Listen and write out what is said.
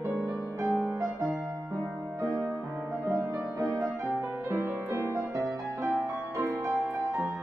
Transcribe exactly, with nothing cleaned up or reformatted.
(no speech)